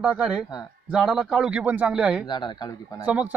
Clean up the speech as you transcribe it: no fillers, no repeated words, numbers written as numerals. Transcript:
आकार आहे. झाडाला काळुकी पण चांगली आहे. झाडाला काळोखी पण आहे. चमक.